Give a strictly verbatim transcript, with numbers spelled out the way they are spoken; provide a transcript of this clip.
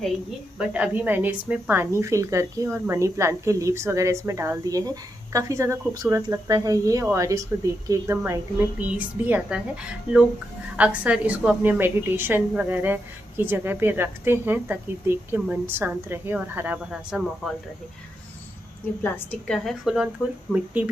है ये, बट अभी मैंने इसमें पानी फिल करके और मनी प्लांट के लीव्स वगैरह इसमें डाल दिए हैं। काफ़ी ज़्यादा खूबसूरत लगता है ये और इसको देख के एकदम माइंड में पीस भी आता है। लोग अक्सर इसको अपने मेडिटेशन वगैरह की जगह पे रखते हैं ताकि देख के मन शांत रहे और हरा भरा सा माहौल रहे। ये प्लास्टिक का है, full on full मिट्टी।